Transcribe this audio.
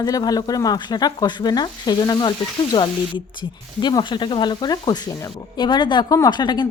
দিলে ভালো করে মশলাটা কষবে না, সেই জন্য আমি অল্প একটু জল দিয়ে দিচ্ছি। দিয়ে মশলাটাকে ভালো করে কষিয়ে নেব। এবারে দেখো মশলাটা কিন্তু